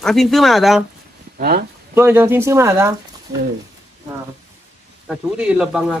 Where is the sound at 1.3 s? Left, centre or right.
Right.